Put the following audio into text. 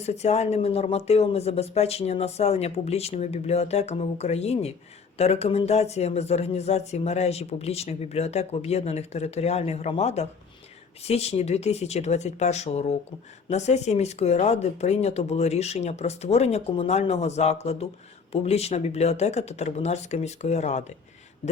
Соціальними нормативами забезпечення населення публічними бібліотеками в Україні та рекомендаціями з організації мережі публічних бібліотек в об'єднаних територіальних громадах в січні 2021 року на сесії міської ради прийнято було рішення про створення комунального закладу «Публічна бібліотека Татарбунарської міської ради».